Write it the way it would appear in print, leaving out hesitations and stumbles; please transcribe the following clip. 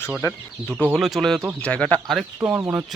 ওয়াটের, দুটো হলেও চলে যেত। জায়গাটা আরেকটু আমার মনে হচ্ছে।